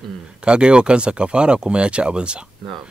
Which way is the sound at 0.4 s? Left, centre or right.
Right.